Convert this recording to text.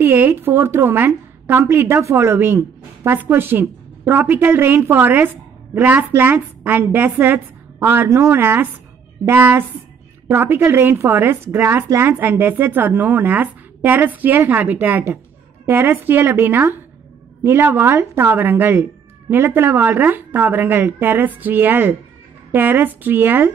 8, fourth Roman, complete the following. First question, tropical rainforest, grasslands and deserts are known as dash. Tropical rainforest, grasslands and deserts are known as terrestrial habitat. Terrestrial அப்படின்னா நிலவாழ் தாவரங்கள், நிலத்தில் வாழ்கிற தாவரங்கள், terrestrial.